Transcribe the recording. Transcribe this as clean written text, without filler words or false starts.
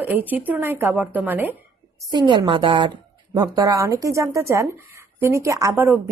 এই চিত্রনায়িকা বর্তমানে সিঙ্গেল মাদার। ভক্তরা অনেকেই জানতে চান তিনি কি আবারও।